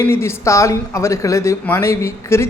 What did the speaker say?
உதயநிதி ஸ்டாலின் அவர்களது மனைவி.